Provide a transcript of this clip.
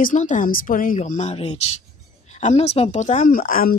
It's not that I'm spoiling your marriage. I'm not spoiling, but I'm